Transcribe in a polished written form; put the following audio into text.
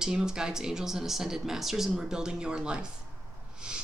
Team of guides, angels, and ascended masters in rebuilding your life.